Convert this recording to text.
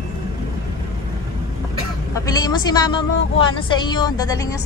Papiliin mo si mama mo, kuha na sa iyo, dadalhin niya.